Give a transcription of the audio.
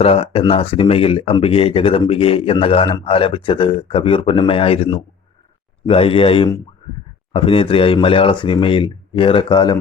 എന്ന സിനിമയിൽ അംബികെ ജഗദംബികെ എന്ന ഗാനം ആലപിച്ചത് കവിയൂർ പൊന്നമ്മയായിരുന്നു. ഗായികയായും അഭിനേത്രിയായും മലയാള സിനിമയിൽ ഏറെക്കാലം.